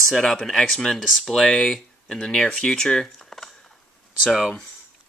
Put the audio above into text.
Set up an X-Men display in the near future. So.